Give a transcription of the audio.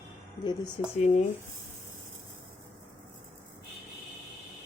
দিয়ে দিচ্ছি চিনি।